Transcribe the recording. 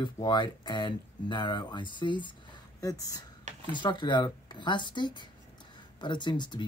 Wide and narrow ICs. It's constructed out of plastic, but it seems to be